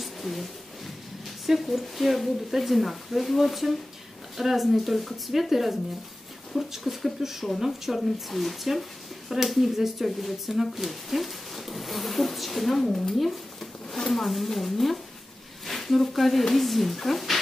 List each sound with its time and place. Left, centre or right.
0.0 s a sound: centre
1.4 s speech: centre
6.8 s speech: centre
12.8 s speech: left
13.2 s speech: centre
13.8 s a sound: centre
14.1 s speech: centre